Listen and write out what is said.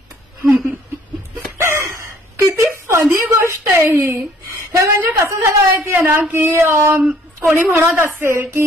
किती फनी गोष्ट आहे ही. हे म्हणजे कसं झालं माहितीये ना की कोणी म्हणत असेल की.